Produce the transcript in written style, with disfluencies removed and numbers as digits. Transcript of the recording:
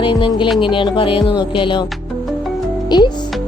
പറയുന്നെങ്കിൽ എങ്ങനെയാണ് പറയുന്നത് നോക്കിയാലോ. ഇറ്റ്സ്.